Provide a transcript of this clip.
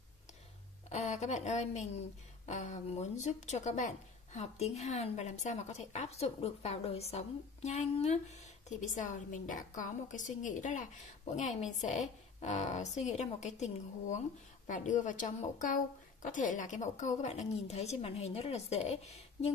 Các bạn ơi, mình muốn giúp cho các bạn học tiếng Hàn và làm sao mà có thể áp dụng được vào đời sống nhanh á. Thì bây giờ thì mình đã có một cái suy nghĩ, đó là mỗi ngày mình sẽ suy nghĩ ra một cái tình huống và đưa vào trong mẫu câu. Có thể là cái mẫu câu các bạn đang nhìn thấy trên màn hình nó rất là dễ, nhưng